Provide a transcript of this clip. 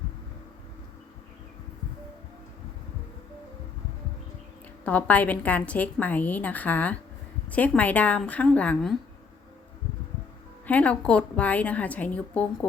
ต่อไปเป็นการเช็คไหมนะคะ เช็คไหมดามข้างหลัง ให้เรากดไว้นะคะ ใช้นิ้วโป้งก